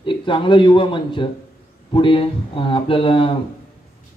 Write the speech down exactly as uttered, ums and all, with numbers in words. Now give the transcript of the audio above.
एक चांगला युवा मंच पुढे आपल्याला.